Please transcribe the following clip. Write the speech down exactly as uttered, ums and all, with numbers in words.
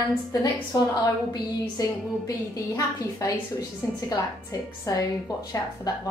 And the next one I will be using will be the Happy Face, which is Intergalactic, so watch out for that one.